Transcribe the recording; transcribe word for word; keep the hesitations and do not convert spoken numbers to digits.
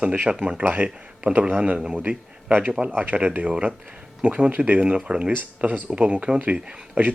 संदेशात म्हटलं आहे. पंतप्रधान नरेंद्र मोदी, राज्यपाल आचार्य देवव्रत, मुख्यमंत्री देवेंद्र फडणवीस तसंच उपमुख्यमंत्री अजित.